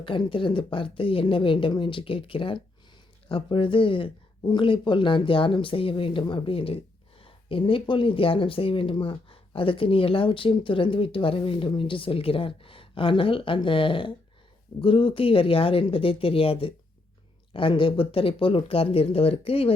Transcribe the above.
கண் திறந்து பார்த்து என்ன வேண்டும் என்று கேட்கிறார். அப்பொழுது உங்களைப் போல் நான் தியானம் செய்ய வேண்டும் அப்படி என்று. என்னை போல் நீ தியானம் செய்ய வேண்டுமா? அதுக்கு நீ எல்லாவற்றையும் துறந்து விட்டு வர வேண்டும் என்று சொல்கிறார். ஆனால் அந்த குருவுக்கு இவர் யார் என்பதே தெரியாது. அங்கு புத்தரை போல் உட்கார்ந்து இருந்தவருக்கு இவர்.